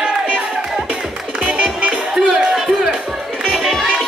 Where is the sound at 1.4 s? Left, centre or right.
Right.